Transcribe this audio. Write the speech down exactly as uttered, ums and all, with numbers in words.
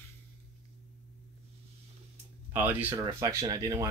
Apologies for the reflection. I didn't want